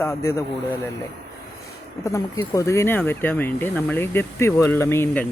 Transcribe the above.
സാധ്യത കൂടുതലല്ലേ. അപ്പം നമുക്ക് ഈ കൊതുകിനെ അകറ്റാൻ വേണ്ടി നമ്മൾ ഈ ഗപ്പി പോലുള്ള മീൻ.